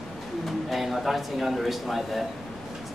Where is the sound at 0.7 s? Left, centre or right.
Centre.